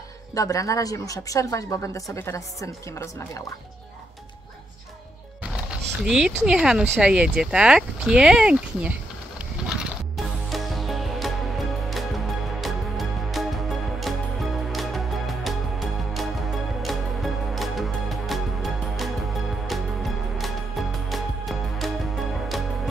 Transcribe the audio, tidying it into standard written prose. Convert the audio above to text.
Dobra, na razie muszę przerwać, bo będę sobie teraz z synkiem rozmawiała. Ślicznie Hanusia jedzie, tak? Pięknie.